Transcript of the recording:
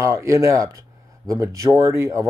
How inept the majority of